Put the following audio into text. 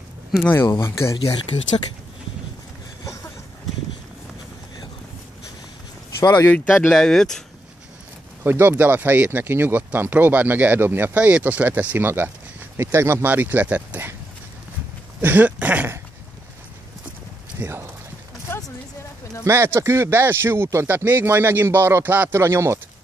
Na jó van, gyerkőcök. És valahogy úgy tedd le őt, hogy dobd el a fejét neki nyugodtan. Próbáld meg eldobni a fejét, azt leteszi magát. Még tegnap már itt letette. Jó. Mehetsz a belső úton, tehát még majd megint balra, ott látod a nyomot.